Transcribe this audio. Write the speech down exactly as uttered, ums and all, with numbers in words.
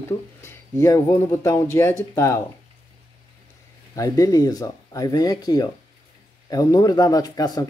E aí eu vou no botão de editar, ó. Aí beleza, ó. Aí vem aqui, ó. É o número da notificação.